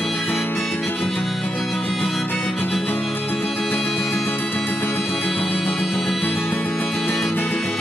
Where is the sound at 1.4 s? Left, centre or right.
Left.